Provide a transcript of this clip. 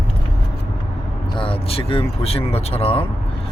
자, 지금 보시는 것처럼